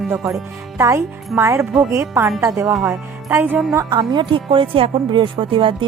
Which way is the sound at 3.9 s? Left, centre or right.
Right.